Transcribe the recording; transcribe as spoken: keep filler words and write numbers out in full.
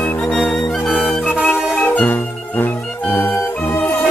(no speech)